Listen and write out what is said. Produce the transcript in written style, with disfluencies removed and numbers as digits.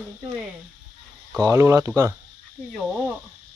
Có luôn đó tụi con.